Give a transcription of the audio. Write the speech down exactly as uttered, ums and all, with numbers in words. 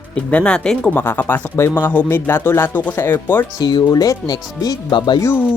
Tignan natin kung makakapasok ba yung mga homemade lato-lato ko sa airport. See you ulit next vid. Bye-bye you!